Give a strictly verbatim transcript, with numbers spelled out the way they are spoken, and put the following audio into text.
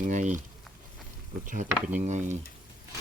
ไง รสชาติจะเป็นยังไง